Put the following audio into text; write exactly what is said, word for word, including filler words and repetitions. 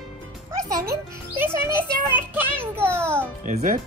One second. This one is a rectangle. Is it?